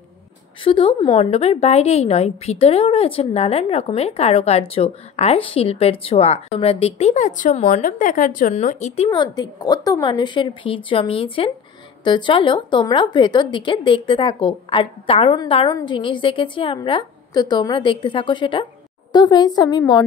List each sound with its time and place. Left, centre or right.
0.7 s a woman's voice: left